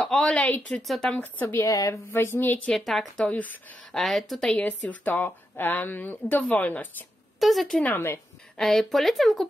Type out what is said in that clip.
Olej, czy co tam sobie weźmiecie, tak, to już tutaj jest już to dowolność. To zaczynamy. Polecam kupować.